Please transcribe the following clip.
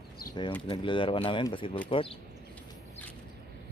Ito yung pinaglalaroan namin, basketball court.